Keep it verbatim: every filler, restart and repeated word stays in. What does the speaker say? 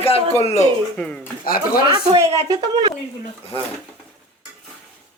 করলো এতক্ষণ ভাত হয়ে গেছে তো মনে হয়। হ্যাঁ।